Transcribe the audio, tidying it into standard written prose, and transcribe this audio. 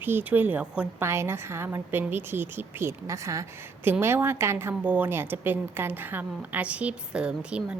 พี่ๆช่วยเหลือคนไปนะคะ มันเป็นวิธีที่ผิดนะคะ ถึงแม้ว่าการทำโบเนี่ยจะเป็นการทำอาชีพเสริมที่มัน